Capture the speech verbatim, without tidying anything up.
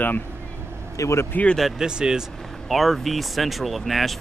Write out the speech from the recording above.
Um, it would appear that this is R V Central of Nashville.